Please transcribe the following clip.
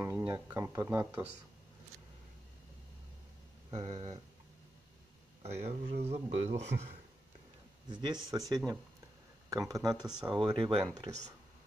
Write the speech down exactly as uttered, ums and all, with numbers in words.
У меня Кампонатус. Э, а я уже забыл. Здесь в соседнем Кампонатус ауривентрис.